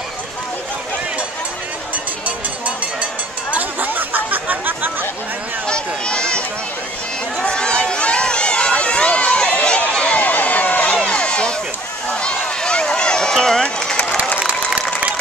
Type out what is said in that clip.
That's all right.